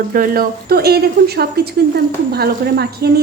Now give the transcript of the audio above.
রইল। তো এই দেখুন সব কিছু কিন্তু আমি খুব ভালো করে মাখিয়ে নিয়ে।